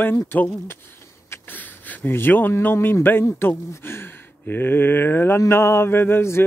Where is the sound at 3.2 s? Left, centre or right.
Left.